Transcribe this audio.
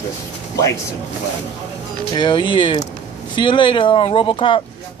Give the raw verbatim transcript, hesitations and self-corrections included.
Spice of life. Hell yeah. See you later, um, RoboCop.